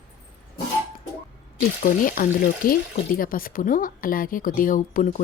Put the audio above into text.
తీసుకొని అందులోకి కొద్దిగా పసుపును అలాగే కొద్దిగా ఉప్పును కూడా.